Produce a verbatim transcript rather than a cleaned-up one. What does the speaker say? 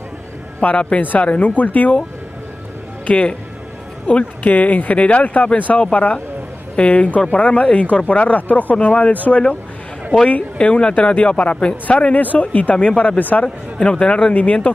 Para pensar en un cultivo que, que en general estaba pensado para eh, incorporar, incorporar rastrojos nomás del suelo, hoy es una alternativa para pensar en eso y también para pensar en obtener rendimientos.